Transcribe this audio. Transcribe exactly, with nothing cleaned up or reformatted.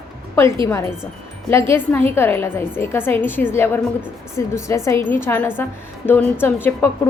पलटी मारायचं. लगेच नाही करायला जायचं. एका साईडने शिजल्यावर मग दुसऱ्या साईडनी छान असा दोन चमचे पकडून.